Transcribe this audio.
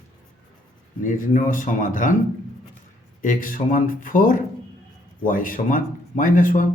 নির্ণেয় সমাধান এক্স সমান 4, ওয়াই সমান -1।